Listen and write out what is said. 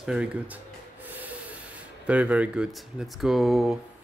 Very good. Very, very good. Let's go.